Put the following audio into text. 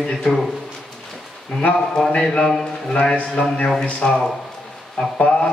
Titu. Nungah Vahneilam alias Lamneo Misao. Apa